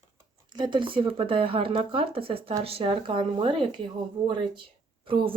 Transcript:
Для тельців випадає гарна карта, це старший аркан Мир, який говорить про